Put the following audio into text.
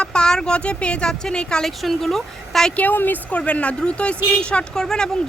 পার গজে পেয়ে যাচ্ছেন এই কালেকশনগুলো, তাই কেউ মিস করবেন না। দ্রুত স্ক্রিনশট করবেন এবং।